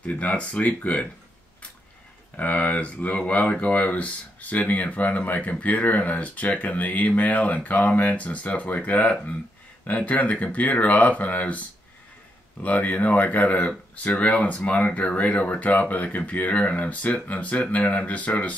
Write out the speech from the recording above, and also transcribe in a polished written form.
Did not sleep good. A little while ago I was sitting in front of my computer and I was checking the email and comments and stuff like that, and then I turned the computer off, and a lot of you know I got a surveillance monitor right over top of the computer, and I'm sitting there and I'm just sort of